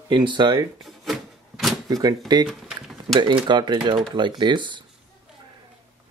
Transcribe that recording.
Inside, you can take the ink cartridge out like this.